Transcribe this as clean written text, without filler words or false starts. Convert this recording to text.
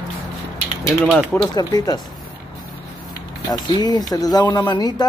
Miren nomás, puras cartitas. Así se les da una manita.